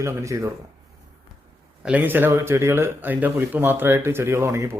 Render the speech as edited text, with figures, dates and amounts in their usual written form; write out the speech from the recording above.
അങ്ങനെ ചെയ്ത് കൊടുക്കണം. അല്ലെങ്കിൽ ചില ചെടികൾ അതിന്റെ പുളിപ്പ് മാത്രമായിട്ട് ചെടികൾ ഉണങ്ങിപ്പോകും.